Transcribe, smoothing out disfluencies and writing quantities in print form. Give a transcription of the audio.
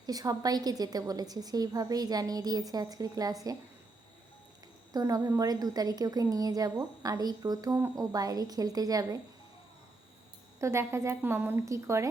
যে সবাইকে যেতে বলেছে, সেইভাবেই জানিয়ে দিয়েছে আজকের ক্লাসে। তো নভেম্বরের 2 তারিখে ওকে নিয়ে যাব, আর এই প্রথম ও বাইরে খেলতে যাবে। তো দেখা যাক মামুন কি করে।